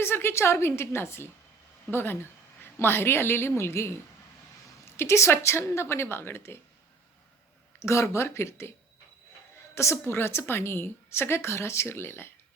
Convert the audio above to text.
सारखी चार भिंतीत नाचली. बघा ना, माहेरी आलेली मुलगी किती स्वच्छंदपणे बागडते, घरभर फिरते. तसं पुराचं पाणी सगळ्या घरात शिरलेलं आहे.